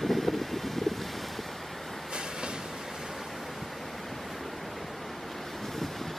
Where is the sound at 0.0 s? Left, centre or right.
Centre.